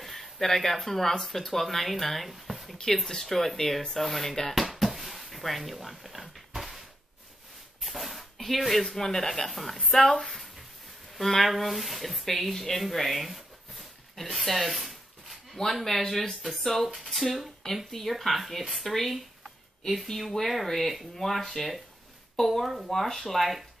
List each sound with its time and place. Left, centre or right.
0.0 s speech: centre
2.3 s a sound: centre
3.1 s speech: centre
4.6 s a sound: centre
7.8 s dog: centre
8.4 s speech: centre
9.0 s speech: centre
9.3 s speech: centre
14.1 s a sound: centre
15.7 s speech: centre
20.2 s speech: centre